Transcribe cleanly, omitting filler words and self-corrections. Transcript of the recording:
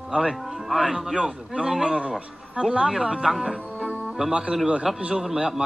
Allee. Allee, joh, dan gaan we naar huis. Ook hier bedankt. We maken er nu wel grapjes over, maar ja,